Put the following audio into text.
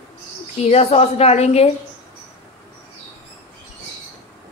Pizza sauce डालेंगे।